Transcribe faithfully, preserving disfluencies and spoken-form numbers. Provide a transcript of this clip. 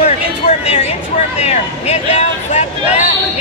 Inchworm there, inchworm there. Hand down, slap the mat.